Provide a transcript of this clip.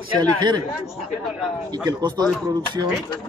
Se aligere y que el costo de producción.